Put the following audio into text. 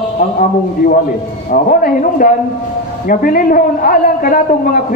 Ang among giwali. Mo na hinungdan nga bililhon alang kanatong mga.